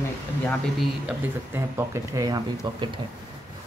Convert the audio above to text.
यहाँ पे भी आप देख सकते हैं पॉकेट है, यहाँ पे भी पॉकेट है।